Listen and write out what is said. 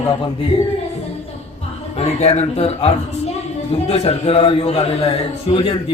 वर्धापन दिन आणि त्यानंतर आज दुग्ध शर्करा योग आलेला आहे, शिवजयंती.